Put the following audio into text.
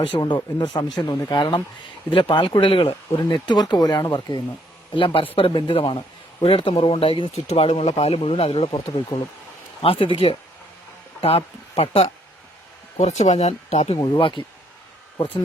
ആവശ്യമുണ്ടോ എന്നൊരു സംശയം തോന്നി. കാരണം ഇതിലെ പാൽക്കുഴലുകൾ ഒരു നെറ്റ്വർക്ക് പോലെയാണ് വർക്ക് ചെയ്യുന്നത്. എല്ലാം പരസ്പരം ബന്ധിതമാണ്. ഒരിടത്ത് മുറിവുണ്ടായിരിക്കുന്ന ചുറ്റുപാടുമുള്ള പാല് മുഴുവൻ അതിലൂടെ പുറത്ത് പോയിക്കൊള്ളും. ആ സ്ഥിതിക്ക് പട്ട കുറച്ച് ഞാൻ ടാപ്പിംഗ് ഒഴിവാക്കി. കുറച്ച്.